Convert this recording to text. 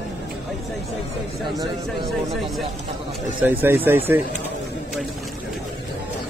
Sai, sai, sai, sai.